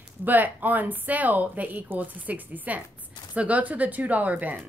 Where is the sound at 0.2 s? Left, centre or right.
Right.